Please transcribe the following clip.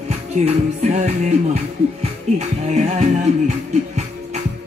Jerusalema ikhaya lami.